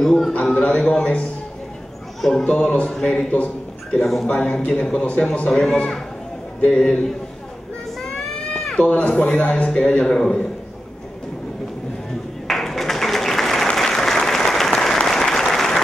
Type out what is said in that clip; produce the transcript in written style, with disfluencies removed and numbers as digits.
Lu Andrade Gómez, con todos los méritos que le acompañan. Quienes conocemos sabemos de todas las cualidades que a ella le rodean.